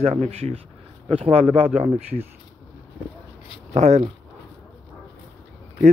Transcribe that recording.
يا عم بشير. ادخل على اللي بعده يا عم بشير. تعالى. إيه؟